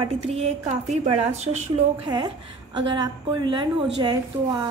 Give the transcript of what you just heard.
43 एक काफ़ी बड़ा सा श्लोक है, अगर आपको लर्न हो जाए तो।